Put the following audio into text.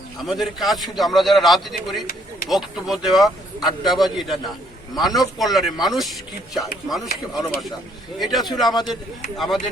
আমাদের কাজ শুধু আমরা যারা রাজনীতি করি বক্তব্য দেওয়া, আড্ডাবাজি এটা না, মানব কল্যাণে মানুষ কি চায়, মানুষকে ভালোবাসা, এটা ছিল আমাদের।